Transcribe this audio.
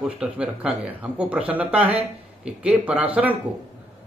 उस ट्रस्ट में रखा गया। हमको प्रसन्नता है कि के पराशरन को